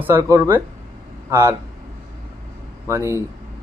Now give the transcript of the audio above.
প্রচার করবে আর মানে।